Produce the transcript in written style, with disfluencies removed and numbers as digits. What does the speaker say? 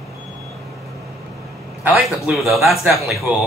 I like the blue, though. That's definitely cool.